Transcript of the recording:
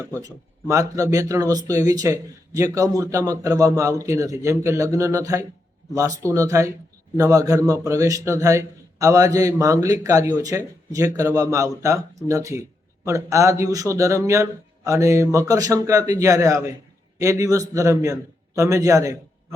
શકો છો. માત્ર બે ત્રણ વસ્તુ એવી છે જે કમૂરતામાં કરવામાં આવતી નથી, જેમ કે લગ્ન ન થાય, વાસ્તુ ન થાય, નવા ઘરમાં પ્રવેશ ન થાય. આવા જે માંગલિક કાર્યો છે જે કરવામાં આવતા નથી. પણ આ દિવસો દરમિયાન અને મકર સંક્રાંતિ જ્યારે આવે એ દિવસ દરમિયાન તમે જ્યારે